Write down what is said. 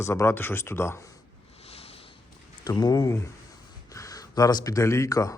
Забрати щось туди. Тому зараз піде лійка.